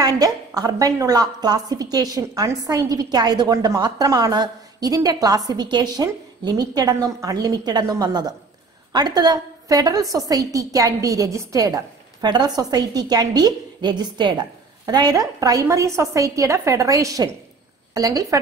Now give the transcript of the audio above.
And അർബനുള്ള classification unscientific ആയതുകൊണ്ട് മാത്രമാണ് ഇതിന്റെ ക്ലാസിഫിക്കേഷൻ ലിമിറ്റഡ് എന്നും അൺലിമിറ്റഡ് എന്നും വന്നത്. അടുത്തത് federal society can be registered. Federal society can be registered. അതായത് പ്രൈമറി സൊസൈറ്റിയുടെ ഫെഡറേഷൻ അല്ലെങ്കിൽ.